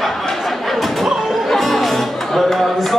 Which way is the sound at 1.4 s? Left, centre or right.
Centre.